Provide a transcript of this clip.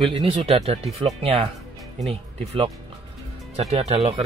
Mobil ini sudah ada di vlognya. Ini di vlog. Jadi ada locker.